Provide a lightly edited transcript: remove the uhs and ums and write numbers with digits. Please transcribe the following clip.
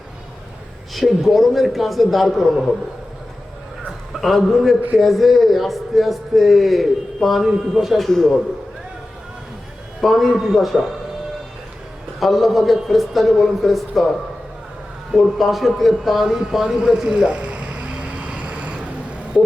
সেই গরমের কাছে দাঁড় করানো হবে। আগুনের তেজে আস্তে আস্তে পানির পিপাসা শুরু হবে, পানির পিপাসা। আল্লাহ পাক এক ফেরেশতাকে বলেন, ফেরেশতা, ওর পাশে থেকে পানি পানি বলে চিল্লা। ও।